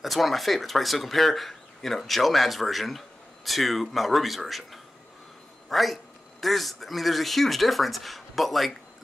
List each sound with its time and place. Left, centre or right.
0.0 s speech: centre
5.7 s speech: centre